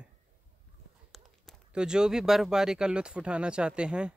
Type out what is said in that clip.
तो जो भी बर्फ़बारी का लुत्फ़ उठाना चाहते हैं।